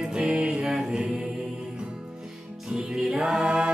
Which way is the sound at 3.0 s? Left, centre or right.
Centre.